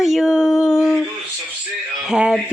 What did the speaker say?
You. Happy.